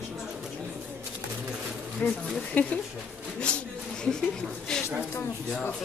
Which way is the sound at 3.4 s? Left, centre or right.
Centre.